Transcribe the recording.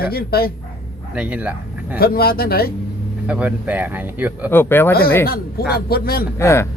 ได้ยินไป ได้ยินละ เพิ่นว่าจังได เพิ่นแปลให้อยู่ เออแปลว่าจังได นั่นผู้นั้นเพิ่นแม่น เออ